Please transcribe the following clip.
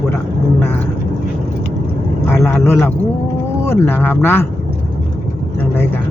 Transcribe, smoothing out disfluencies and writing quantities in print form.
พุ้นละ มุ่งหน้าอาลานรถละพุ้นนะครับนะ จั่งใดกะ